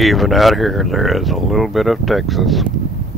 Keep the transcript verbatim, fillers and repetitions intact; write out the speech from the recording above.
Even out here, there is a little bit of Texas.